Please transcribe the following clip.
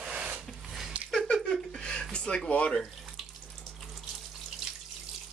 It's like water.